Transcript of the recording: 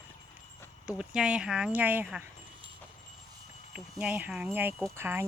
ตูดใหญ่หางใหญ่ค่ะ ตูดใหญ่หางใหญ่กกขา